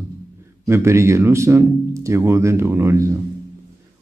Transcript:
Με περιγελούσαν και εγώ δεν το γνώριζα.